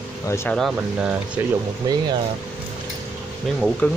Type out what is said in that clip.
Rồi sau đó mình sử dụng một miếng mũ cứng.